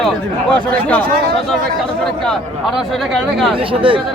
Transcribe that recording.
500 টাকা, 17 টাকা, 1800 টাকা, 1800 টাকা, টাকা।